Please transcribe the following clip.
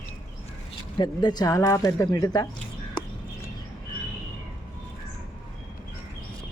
పెద్ద, చాలా పెద్ద మిడత.